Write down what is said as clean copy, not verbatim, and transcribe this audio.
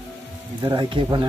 इधर आके बना।